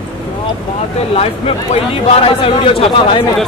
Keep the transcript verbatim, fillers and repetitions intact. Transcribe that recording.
क्या बात है, लाइफ में पहली बार ऐसा वीडियो छापा भाई मैं।